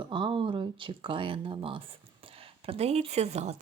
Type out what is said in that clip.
Аурою чекає на вас. Продається.